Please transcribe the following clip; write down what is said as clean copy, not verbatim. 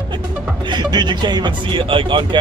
Dude, you can't even see it like on camera.